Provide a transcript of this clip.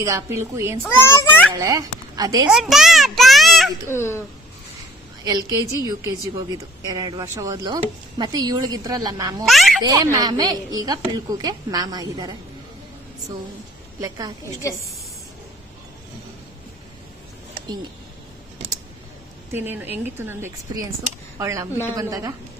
ಈಗ ಪಿಳ್ಕು ಏನ್ ಸ್ಕೂಲ್ ಹೋಗ್ತಾ ಇದ್ದಾಳೆ, ಅದೇ ಸ್ಕೂಲ್ ಹೋಗಿದ್ದು. LKG UKಜಿಗೆ ಹೋಗಿದ್ದು. 2 ವರ್ಷ ಓದ್ಲು. ಮತ್ತೆ ಇವಳಿಗಿದ್ರಲ್ಲ ಮ್ಯಾಮು, ಅದೇ ಮ್ಯಾಮೇ ಈಗ ಪಿಳ್ಕುಗೆ ಮ್ಯಾಮ್ ಆಗಿದ್ದಾರೆ. ಸೊ ಲೆಕ್ಕ ಹಾಕಿ ಎಷ್ಟು ಹಿಂಗೆ. ನೀನೇನು, ಹೆಂಗಿತ್ತು ನಂದು ಎಕ್ಸ್ಪೀರಿಯನ್ಸು ಅವಳನ್ನ ಬಿಟ್ಟು ಬಂದಾಗ?